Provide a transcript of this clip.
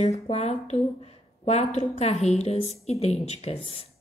Quatro carreiras idênticas.